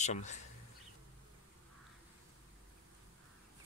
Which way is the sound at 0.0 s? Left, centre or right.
Left.